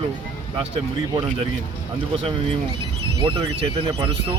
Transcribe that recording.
Last time మునిగిపోవడం జరిగింది. అందుకోసం మేము ఓటర్కి చైతన్యపరుస్తూ.